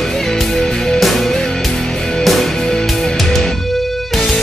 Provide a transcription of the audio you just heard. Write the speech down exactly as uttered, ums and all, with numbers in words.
(no speech)